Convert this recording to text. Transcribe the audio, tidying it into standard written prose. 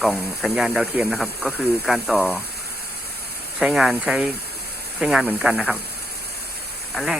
กล่องสัญญาณดาวเทียมนะครับ ก็คือการต่อ ใช้งานเหมือนกันนะครับ อันแรก